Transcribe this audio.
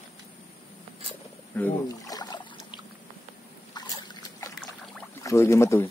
Lho iku. Lho iki metu.